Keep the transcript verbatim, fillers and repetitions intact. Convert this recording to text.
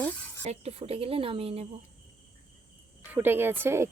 একটু ফুটে গেলে নামিয়ে নেব। ফুটে গেছে।